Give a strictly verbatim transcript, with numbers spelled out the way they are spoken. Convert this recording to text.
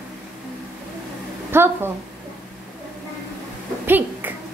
Purple. Pink.